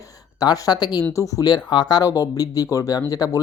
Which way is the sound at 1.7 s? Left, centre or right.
Left.